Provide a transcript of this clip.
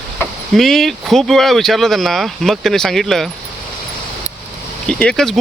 मी खूप वेळा विचारलं त्यांना, मग त्यांनी सांगितलं की एकच.